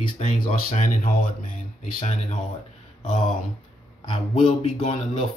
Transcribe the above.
These things are shining hard, man. They shining hard. I will be going a little